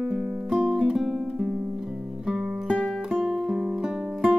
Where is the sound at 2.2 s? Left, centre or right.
Centre.